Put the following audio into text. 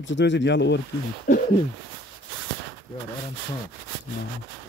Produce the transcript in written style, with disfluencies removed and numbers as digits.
ژٕ ترٛٲوزِ یَلہٕ اورٕ کِہیٖنۍ۔ پیار آرام سان۔ آ۔